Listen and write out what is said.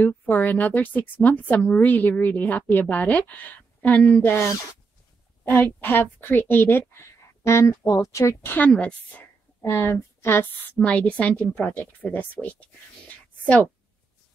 For another 6 months. I'm really, really happy about it. And I have created an altered canvas as my design team project for this week. So